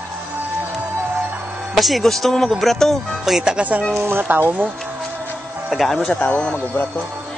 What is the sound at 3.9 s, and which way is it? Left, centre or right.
Speech, right.